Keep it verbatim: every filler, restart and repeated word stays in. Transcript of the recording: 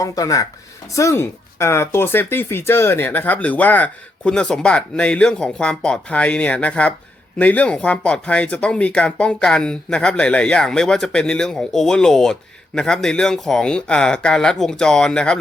ต้องตระหนัก ซึ่งเอ่อตัว safety feature เนี่ยนะครับหรือว่าคุณสมบัติในเรื่องของความปลอดภัยเนี่ยนะครับในเรื่องของความปลอดภัยจะต้องมีการป้องกันนะครับหลาย ๆ อย่างไม่ว่าจะเป็นในเรื่องของ overload นะครับในเรื่องของเออการลัดวงจรนะครับ